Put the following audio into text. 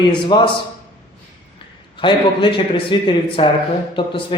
Із вас хай покличе пресвітерів церкви, тобто.